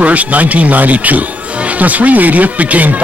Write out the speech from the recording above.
1st, 1992, the 380th became